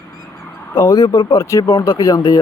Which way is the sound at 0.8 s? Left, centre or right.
Left.